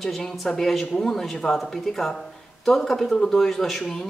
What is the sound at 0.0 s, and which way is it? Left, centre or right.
Speech, centre.